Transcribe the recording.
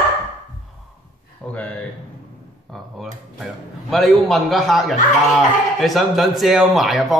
OK，啊好啦，係啦，唔係你要問個客人㗎，你想唔想 gel 埋啊？幫？